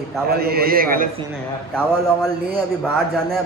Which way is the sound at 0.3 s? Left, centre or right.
Right.